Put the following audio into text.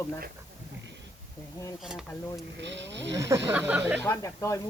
นะ แต่แห้งก็น่ากันลุยเด้อ ความอยากซอยหม